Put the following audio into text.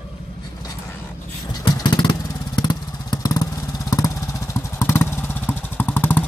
(no speech)